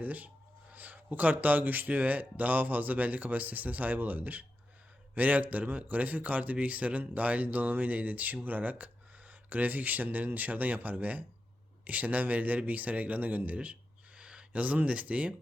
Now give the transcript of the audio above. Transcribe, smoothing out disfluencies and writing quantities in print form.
Bu kart daha güçlü ve daha fazla bellek kapasitesine sahip olabilir. Veri aktarımı, grafik kartı bilgisayarın dahili donanımı ile iletişim kurarak grafik işlemlerini dışarıdan yapar ve işlenen verileri bilgisayar ekranına gönderir. Yazılım desteği.